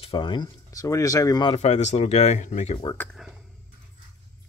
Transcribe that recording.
Fine. So what do you say we modify this little guy and make it work?